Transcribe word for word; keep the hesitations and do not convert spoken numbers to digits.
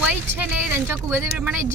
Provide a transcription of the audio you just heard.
Kuwait છે ને त्यांच्या कुवैतीप्रमाणे.